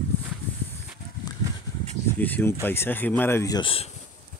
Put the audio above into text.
Sí, un paisaje maravilloso.